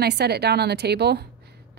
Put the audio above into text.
I set it down on the table.